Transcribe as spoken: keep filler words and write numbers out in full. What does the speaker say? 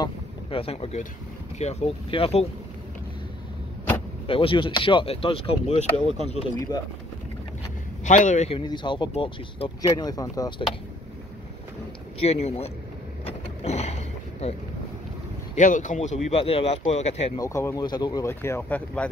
Right, I think we're good. Careful, careful. Right, once it's shut, it does come loose, but it only comes loose a wee bit. Highly recommend these Halford boxes. They're genuinely fantastic. Genuinely. Right. Yeah, it come loose a wee bit there, but that's probably like a ten mil coming loose. I don't really care. I'll pick it by